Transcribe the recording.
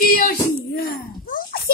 Yoshi.